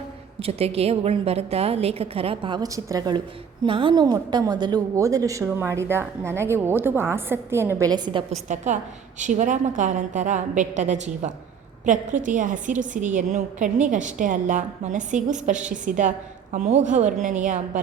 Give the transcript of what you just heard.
ಜೊತೆಗೆ ಅವುಗಳ್ನ ಬರೆದ ಲೇಖಕರ ಭಾವಚಿತ್ರಗಳು. ನಾನು ಮೊಟ್ಟ ಮೊದಲು ಓದಲು ಶುರು ಮಾಡಿದ, ನನಗೆ ಓದುವ ಆಸಕ್ತಿಯನ್ನು ಬೆಳೆಸಿದ ಪುಸ್ತಕ ಶಿವರಾಮ ಕಾರಂತರ ಬೆಟ್ಟದ ಜೀವ. ಪ್ರಕೃತಿಯ ಹಸಿರು ಸಿರಿಯನ್ನು ಕಣ್ಣಿಗಷ್ಟೇ ಅಲ್ಲ, ಮನಸ್ಸಿಗೂ ಸ್ಪರ್ಶಿಸಿದ ಅಮೋಘ ವರ್ಣನೆಯ.